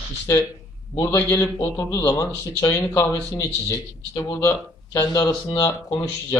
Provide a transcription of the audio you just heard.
İşte burada gelip oturduğu zaman işte çayını kahvesini içecek. İşte burada kendi arasında konuşacak.